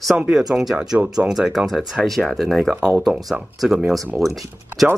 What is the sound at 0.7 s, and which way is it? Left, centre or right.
Speech, centre.